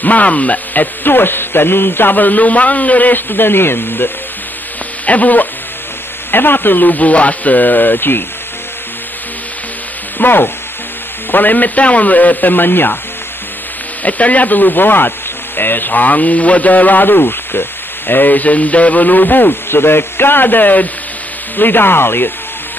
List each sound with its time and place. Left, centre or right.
0.0 s speech: left
1.0 s a man's voice: left
5.0 s speech: left
6.3 s speech: left
10.1 s speech: left
14.0 s a man's voice: left